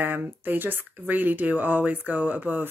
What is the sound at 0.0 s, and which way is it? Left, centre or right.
Speech, right.